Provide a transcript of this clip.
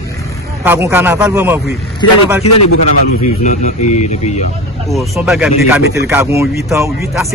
Pa gon kanaval vrèman vre. Ki dènye bon kanaval ou viv nan peyi a? Oh, son bagay m te ka mete l ka gon 8 an, 8 a.